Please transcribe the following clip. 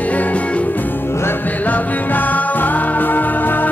Let me love you now.